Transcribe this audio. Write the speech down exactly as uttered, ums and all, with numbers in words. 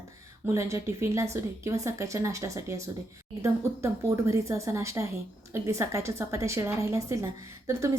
मुलांच्या टिफिनला असू दे किंवा सकाळच्या नाश्त्यासाठी असू दे, एकदम उत्तम पोटभरीचा असा नाश्ता आहे. अगदी सकाळच्या चपात्या शिळ्या राहिल्या असतील ना तर तुम्ही.